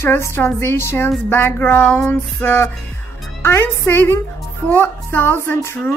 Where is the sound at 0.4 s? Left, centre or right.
Left.